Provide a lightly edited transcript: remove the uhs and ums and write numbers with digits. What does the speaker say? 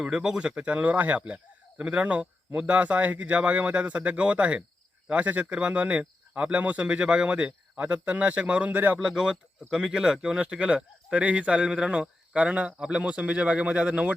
Video बघू शकता, चॅनलवर आहे आपल्या. तर मित्रांनो, मुद्दा असा आहे की ज्या बागेमध्ये आता सध्या गवत आहे, तर अशा शेतकरी बांधवांनी आपल्या मोसंबीच्या बागेमध्ये आता तणनाशक मारून जरी आपलं गवत कमी केलं किंवा नष्ट केलं तरीही चालेल मित्रांनो, कारण आपल्या मोसंबीच्या बागेमध्ये आता 90.